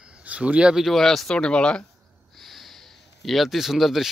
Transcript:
सूर्य भी जो है अस्त होने वाला है। ये अति सुंदर दृश्य।